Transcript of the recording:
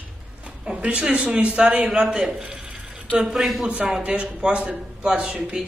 Pričali su mi stariji, brate, to je prvi put samo teško, posle platiš i piće.